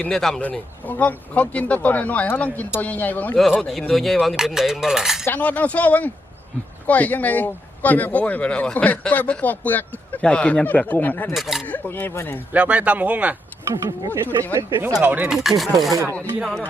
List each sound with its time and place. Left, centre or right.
0.0 s a man's voice: centre
0.9 s speech: centre
3.6 s speech: centre
5.2 s speech: left
11.3 s speech: centre
11.6 s speech: left
12.5 s speech: centre
14.5 s speech: right
15.0 s speech: right
15.4 s speech: centre